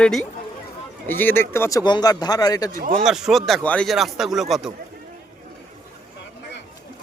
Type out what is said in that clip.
Ready. এই যে দেখতে পাচ্ছ গঙ্গার ধার, আর এটা গঙ্গার স্রোত দেখো, আর এই যে রাস্তাগুলো কত।